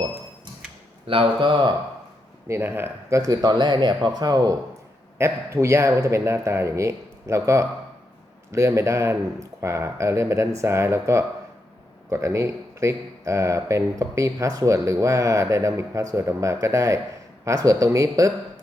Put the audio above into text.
เราก็ นี่นะฮะ ก็คือตอนแรกเนี่ยพอเข้าแอป Tuya มันก็จะเป็นหน้าตาอย่างนี้ เราก็ เลื่อนไปด้านขวาเลื่อนไปด้านซ้าย แล้วก็ กดอันนี้คลิกเป็น copy password หรือว่า dynamic password ออกมาก็ได้ password ตรงนี้ปุ๊บ